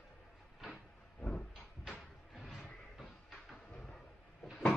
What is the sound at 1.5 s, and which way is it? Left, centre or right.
Cupboard open or close, centre.